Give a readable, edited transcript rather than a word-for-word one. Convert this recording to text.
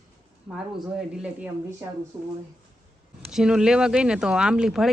મારું જોઈએ ડિલેટ એમ વિચારું છું હવે. જીનું લેવા ગઈ ને તો આંબલી ભળી.